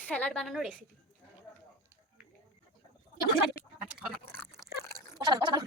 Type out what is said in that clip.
Salad বানানোর recipe.